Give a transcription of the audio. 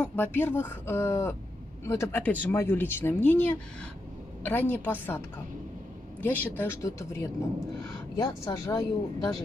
Во-первых, ну это опять же мое личное мнение, ранняя посадка. Я считаю, что это вредно. Я сажаю, даже